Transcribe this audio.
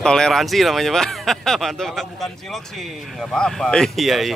Toleransi namanya, Pak. Mantap. Kalau bukan cilok sih nggak apa-apa. Iya.